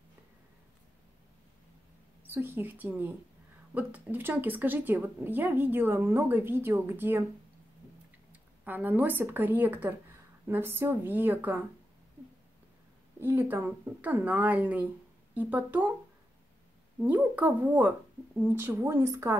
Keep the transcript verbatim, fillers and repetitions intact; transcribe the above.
Сухих теней. Вот, девчонки, скажите, вот я видела много видео, где наносят корректор на все веко или там тональный, и потом ни у кого ничего не скапывается.